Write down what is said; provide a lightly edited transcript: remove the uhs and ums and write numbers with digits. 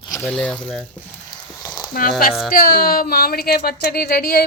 భలే అసలు. మా ఫస్ట్ మామిడికాయ పచ్చడి రెడీ.